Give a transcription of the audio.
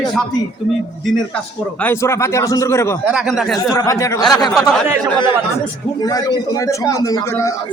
সাথী, তুমি দিনের কাজ করো। এই সূরা ফাতিহাটা সুন্দর করে কো। রাখেন রাখেন। সূরা ফাতিহাটা রাখেন, কথা মানুষ খুন করে কি তোমাদের কাজ?